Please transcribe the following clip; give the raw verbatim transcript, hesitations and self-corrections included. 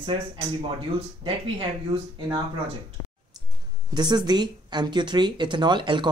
Sensors and the modules that we have used in our project. This is the M Q three ethanol alcohol.